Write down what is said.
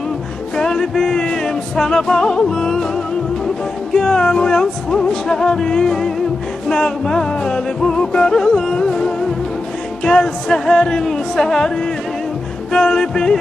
Qəlbim sənə bağlı. Gəl oyansın şəhərim, nəğməli vüqarlı. Gəl səhərim, səhərim, qəlbim.